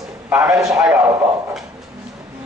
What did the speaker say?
ما عملش حاجة على الضغط.